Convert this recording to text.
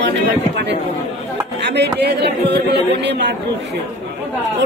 আমি গেলাম, মাছ ধরছে।